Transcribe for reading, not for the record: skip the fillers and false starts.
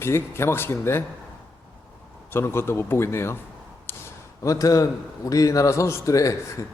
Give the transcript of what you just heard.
개막식인데 저는 그것도 못 보고 있네요. 아무튼 우리나라 선수들의